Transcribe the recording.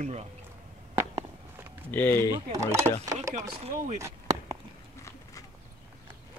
Yay, Mauricio. Look how slow it.